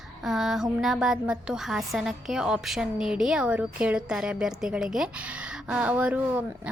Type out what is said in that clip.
ಹುಮ್ನಾಬಾದ್ ಮತ್ತು ಹಾಸನಕ್ಕೆ ಆಪ್ಷನ್ ನೀಡಿ ಅವರು ಕೇಳುತ್ತಾರೆ ಅಭ್ಯರ್ಥಿಗಳಿಗೆ. ಅವರು.